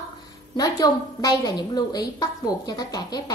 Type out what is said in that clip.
Nói chung, đây là những lưu ý bắt buộc cho tất cả các bạn.